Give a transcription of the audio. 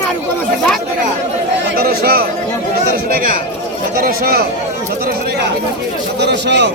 1700, 1700 টাকা, 1700, 1700 টাকা, 1700।